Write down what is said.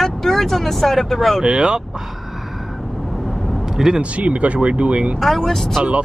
Birds on the side of the road. Yep. You didn't see them because you were doing I was too